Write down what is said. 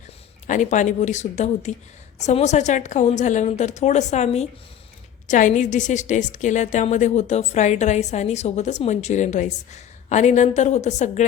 आणि पाणीपुरीसुद्धा होती. समोसा चाट खाऊन झाल्यानंतर थोडंसं आम्ही Chinese dishes taste केल्या. त्यामध्ये होतं फ्राईड राईस आणि सोबतच मंचुरियन राईस आणि नंतर होतं सगळ्या.